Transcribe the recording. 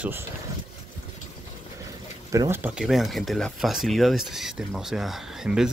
Pero más para que vean, gente, la facilidad de este sistema. O sea, en vez